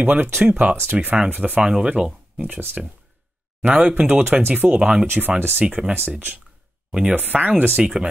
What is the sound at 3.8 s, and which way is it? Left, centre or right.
Speech, right.